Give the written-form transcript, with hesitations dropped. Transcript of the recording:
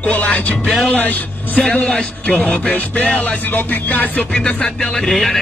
Colar de pérolas, cédulas que corrompem as pelas. Igual Picasso, eu pinto essa tela.